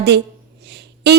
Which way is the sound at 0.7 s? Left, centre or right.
Right.